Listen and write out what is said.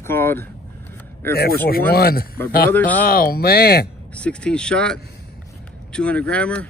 Called Air Force One. My brothers. Oh man. 16 shot, 200 grammer.